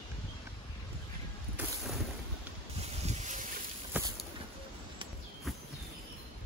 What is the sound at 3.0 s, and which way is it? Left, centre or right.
Boat, right.